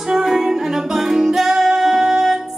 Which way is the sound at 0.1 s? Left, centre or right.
Centre.